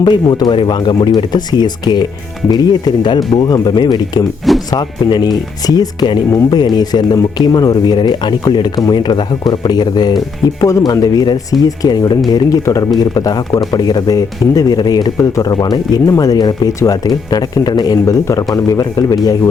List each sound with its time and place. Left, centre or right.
0.0 s speech: left
10.6 s speech: left
18.0 s speech: left